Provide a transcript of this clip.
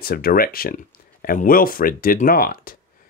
Of direction, and Wilfred did not.